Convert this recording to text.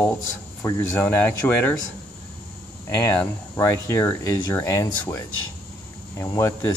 Bolts for your zone actuators, and right here is your end switch. And what this